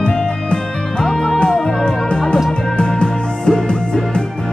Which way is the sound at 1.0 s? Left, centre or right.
Centre.